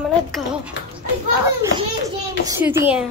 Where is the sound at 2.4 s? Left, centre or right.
Centre.